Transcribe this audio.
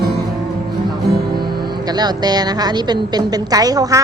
ก็แล้วแต่นะคะ อันนี้เป็นไกด์คร่าวๆ